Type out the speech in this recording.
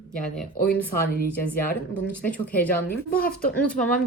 Yani oyunu sahneleyeceğiz yarın. Bunun için de çok heyecanlıyım. Bu hafta unutmamam